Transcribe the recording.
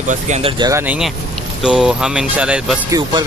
बस के अंदर जगह नहीं है तो हम इंशाल्लाह इस बस के ऊपर।